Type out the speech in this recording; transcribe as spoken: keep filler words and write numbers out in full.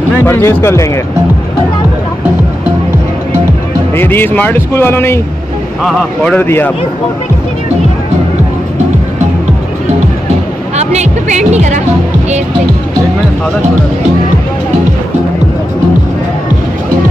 Purchase कर लेंगे। ये दी स्मार्ट स्कूल वालों ने ही हाँ हाँ ऑर्डर दिया आपको। आपने एक तो पेंट नहीं करा, एक से एक मैंने सादा छोड़ा।